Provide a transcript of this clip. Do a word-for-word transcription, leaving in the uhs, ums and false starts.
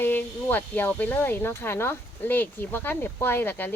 รวดเดียวไปเลยเนาะค่ะเนาะเลขที่บ่คันได้ปล่อยแล้วก็